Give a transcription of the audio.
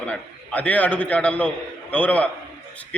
నాయుడు. అదే అడుగు జాడల్లో గౌరవ.